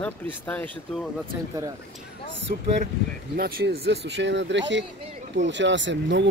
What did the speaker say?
На пристанището на центъра. Супер начин за сушене на дрехи. Получава се много.